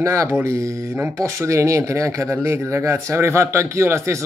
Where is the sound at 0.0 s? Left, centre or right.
Right.